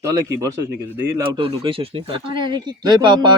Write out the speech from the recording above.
তলে কি বর্ষস নি কিছু? দেখি লাউটাও ঢুকাইছিস নি? আরে আরে, কি? এই পা পা।